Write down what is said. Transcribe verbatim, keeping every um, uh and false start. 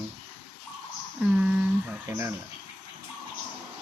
อืม แค่นั้นแหละ